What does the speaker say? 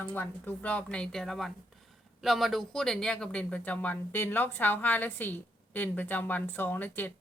ทั้งวันทุกรอบในแต่ละวัน เรามาดูคู่เด่นแยกกับเด่นประจำวัน เด่นรอบเช้า5และ4เด่นประจำวัน2และ7